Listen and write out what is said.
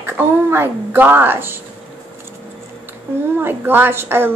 Oh my gosh. Oh my gosh, I